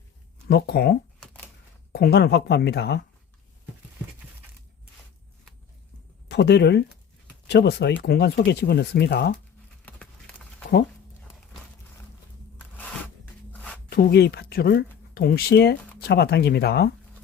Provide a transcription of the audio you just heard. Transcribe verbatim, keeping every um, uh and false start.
놓고 공간을 확보합니다. 포대를 접어서 이 공간 속에 집어넣습니다. 두 개의 밧줄을 동시에 잡아당깁니다.